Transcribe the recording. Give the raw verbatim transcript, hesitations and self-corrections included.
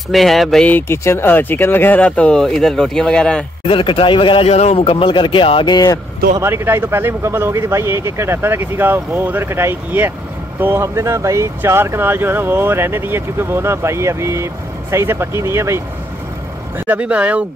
इसमें है भाई किचन चिकन वगैरह, तो इधर रोटियां वगैरह हैं। इधर कटाई वगैरह जो है ना वो मुकम्मल करके आ गए हैं। तो हमारी कटाई तो पहले ही मुकम्मल हो गई थी भाई, एक एकड़ रहता था किसी का, वो उधर कटाई की है। तो हमने ना भाई चार कनाल जो है ना वो रहने दी है, क्योंकि वो ना भाई अभी सही से पक्की नहीं है भाई। अभी मैं आया हूँ।